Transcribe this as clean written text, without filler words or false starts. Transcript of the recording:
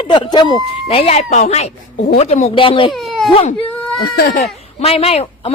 โดนจมูกไหนยายเป่าให้ โอ้โห จมูกแดงเลยพ่วง ไม่ไม่